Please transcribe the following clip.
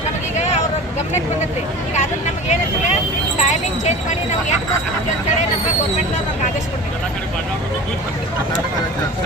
ನಮಗೀಗ ಅವ್ರ ಗಮನಕ್ಕೆ ಬಂದೈತ್ರಿ. ಈಗ ಅದನ್ನ ನಮ್ಗೆ ಏನಂದ್ರೆ ಟೈಮಿಂಗ್ ಚೇಂಜ್ ಮಾಡಿ ನಾವು 8 ತಾಸು ಮಾಡ್ತೀವಿ ಅಂತೇಳಿ ನಮ್ಗೆ ಗೌರ್ಮೆಂಟ್ನವ್ರು ನಮ್ಗೆ ಆದೇಶ ಕೊಡ್ಬೇಕು.